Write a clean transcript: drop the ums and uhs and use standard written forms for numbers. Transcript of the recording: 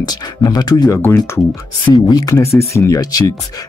Number two, you are going to see weaknesses in your cheeks.